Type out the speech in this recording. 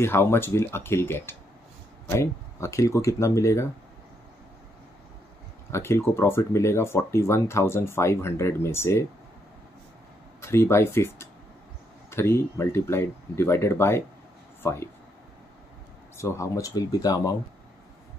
How much will Akhil get? Fine, Akhil को कितना मिलेगा? अखिल को प्रॉफिट मिलेगा 41,500 में से 3/5, 3 multiplied divided by 5. So how much will be the amount?